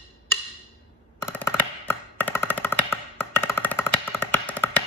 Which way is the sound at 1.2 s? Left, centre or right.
Centre.